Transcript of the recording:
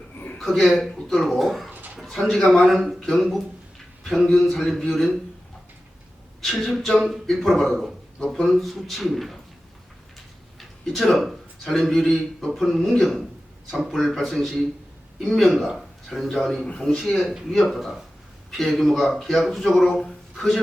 크게 웃돌고 산지가 많은 경북 평균 산림 비율인 70.1%보다도 높은 수치입니다. 이처럼 산림 비율이 높은 문경은 산불 발생 시 인명과 산림자원이 동시에 위협받아 피해 규모가 기하급수적으로 커질